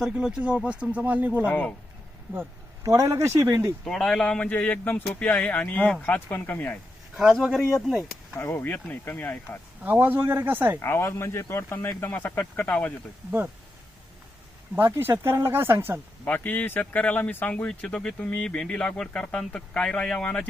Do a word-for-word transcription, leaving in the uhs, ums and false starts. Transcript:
सत्तर किलोच्या जवळपास तुमचा माल निघू लागला. हो. बर, तोडायला कशी आहे भेंडी? तोडायला म्हणजे एकदम सोपी आहे आणि हा. खाच पण कमी आहे. खाज वगैरे येत नाही? हो, येत नाही, कमी आहे खाच. आवाज वगैरे कसा आहे? आवाज म्हणजे तोडताना एकदम असा कटकट आवाज येतोय. बर, बाकी शेतकऱ्यांना काय सांगसाल? बाकी शेतकऱ्याला मी सांगू इच्छितो की तुम्ही भेंडी लागवड करताना तर कायरा या वाणाची.